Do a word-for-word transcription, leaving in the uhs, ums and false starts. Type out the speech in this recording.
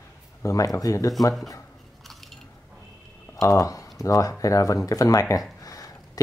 Lôi mạnh có khi đứt mất. Ờ, rồi, đây là phần cái phân mạch này.